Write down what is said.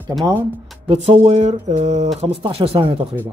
تمام، بتصور 15 ثانية تقريبا.